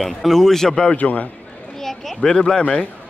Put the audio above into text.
En hoe is jouw buit, jongen? Lekker. Ben je er blij mee?